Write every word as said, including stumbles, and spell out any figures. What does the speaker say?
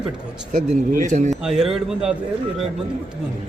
పెట్టుకోవచ్చు. సార్, దీని రూల్స్ అనేవి ఆ, ఇరవై ఏడు మంది హాజరయ్యారు, ఇరవై ఏడు మంది గుర్తు.